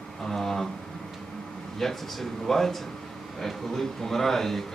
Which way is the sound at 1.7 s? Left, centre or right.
Centre.